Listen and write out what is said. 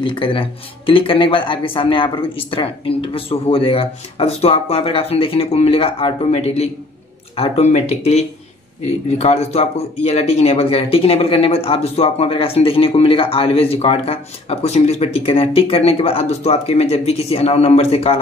Click कर देना है। क्लिक करने के बाद आपके सामने यहाँ पर कुछ इस तरह इंटरफेस शो हो जाएगा। अब दोस्तों आपको यहाँ पर ऑप्शन देखने को मिलेगा ऑटोमेटिकली रिकॉर्ड। दोस्तों आपको ये वाला टिक इनेबल करना है। टिक इनेबल करने के बाद आप दोस्तों आपको यहाँ पर ऑप्शन देखने को मिलेगा ऑलवेज रिकॉर्ड का। आपको सिंपली इस पर टिक करना है। टिक करने के बाद आप दोस्तों आपके में जब भी किसी अननोन नंबर से कॉल।